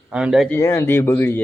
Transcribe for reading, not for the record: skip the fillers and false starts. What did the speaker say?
આને ડાચી જાય ને દી બગડી જાય.